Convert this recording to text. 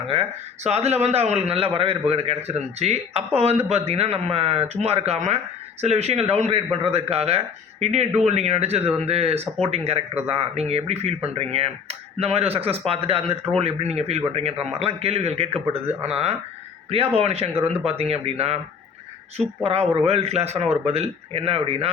So அதில் வந்து அவங்களுக்கு நல்ல வரவேற்பு கிடச்சிருந்துச்சு. அப்போ வந்து பார்த்திங்கன்னா நம்ம சும்மா இருக்காமல் சில விஷயங்கள் டவுன்கிரேட் பண்ணுறதுக்காக இந்தியன் 2 நீங்கள் நடித்தது வந்து சப்போர்ட்டிங் கேரக்டர் தான், நீங்கள் எப்படி ஃபீல் பண்ணுறீங்க, இந்த மாதிரி ஒரு சக்ஸஸ் பார்த்துட்டு அந்த ட்ரோல் எப்படி நீங்கள் ஃபீல் பண்ணுறீங்கன்ற மாதிரிலாம் கேள்விகள் கேட்கப்படுது. ஆனால் பிரியா பவானி சங்கர் வந்து பார்த்தீங்க அப்படின்னா சூப்பராக ஒரு வேர்ல்டு கிளாஸான ஒரு பதில் என்ன அப்படின்னா,